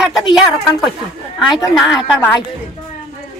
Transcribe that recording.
তো বিয়ে আর কান করছি, আমি তো না তার ভাই।